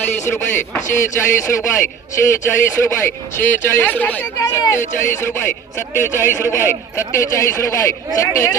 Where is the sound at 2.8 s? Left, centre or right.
Left.